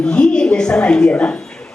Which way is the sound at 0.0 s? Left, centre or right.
Centre.